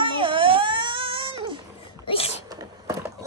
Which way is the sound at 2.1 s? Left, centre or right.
Centre.